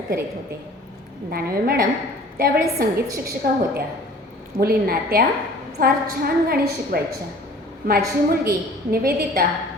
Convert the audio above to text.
करीत होते. दानवे मॅडम त्यावेळी संगीत शिक्षिका होत्या. मुलींना त्या फार छान गाणी शिकवायच्या. माझी मुलगी निवेदिता.